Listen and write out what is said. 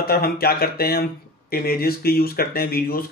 हम क्या करते हैं, हम इमेजेस की यूज करते हैं, वीडियोस।